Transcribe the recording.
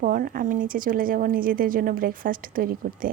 পর আমি নিচে চলে যাব নিজেদের জন্য ব্রেকফাস্ট তৈরি করতে।